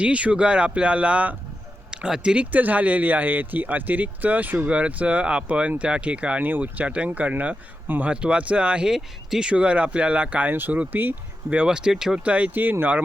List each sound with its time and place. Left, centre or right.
0.0 s speech: centre
11.7 s speech: centre